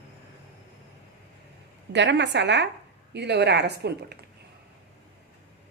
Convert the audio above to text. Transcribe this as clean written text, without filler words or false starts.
கரம் மசாலா இதில் ஒரு அரை ஸ்பூன் போட்டுக்கிறோம்.